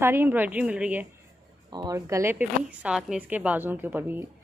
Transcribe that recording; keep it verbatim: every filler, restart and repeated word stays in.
सारी एम्ब्रॉयडरी मिल रही है और गले पे भी, साथ में इसके बाजुओं के ऊपर भी।